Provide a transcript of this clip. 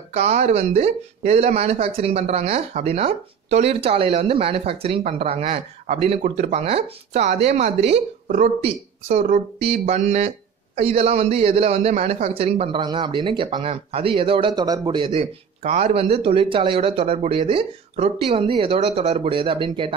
Car வந்து எதில் manufacturing பண்ணுறாங்க அப்படின்னா தொழிற்சாலையில் வந்து மேனுஃபேக்சரிங் பண்ணுறாங்க அப்படின்னு கொடுத்துருப்பாங்க. ஸோ அதே மாதிரி ரொட்டி, ஸோ ரொட்டி பன்னு இதெல்லாம் வந்து எதில் வந்து மேனுஃபேக்சரிங் பண்ணுறாங்க அப்படின்னு கேட்பாங்க. அது எதோட தொடர்புடையது? கார் வந்து தொழிற்சாலையோட தொடர்புடையது, ரொட்டி வந்து எதோட தொடர்புடையது அப்படின்னு கேட்டாங்க.